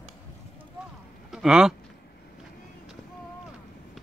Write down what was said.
어?